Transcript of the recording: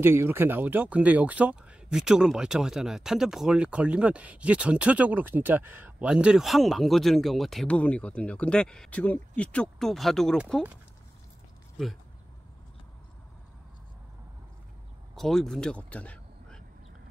이제 이렇게 나오죠. 근데 여기서 위쪽으로 멀쩡하잖아요. 탄저병 걸리면 이게 전체적으로 진짜 완전히 확 망가지는 경우가 대부분이거든요. 근데 지금 이쪽도 봐도 그렇고, 거의 문제가 없잖아요.